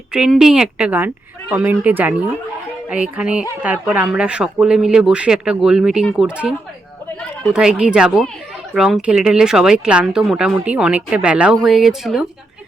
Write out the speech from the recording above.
Trending একটা গান, কমেন্টে জানিও। আর এখানে তারপর আমরা সকলে মিলে বসে একটা গোল মিটিং করছি, কোথায় কি যাব। রং খেলে টেলে সবাই ক্লান্ত মোটামুটি, অনেকটা বেলাও হয়ে গেছিলো।